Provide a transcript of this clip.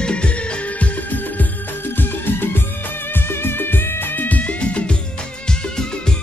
(no speech)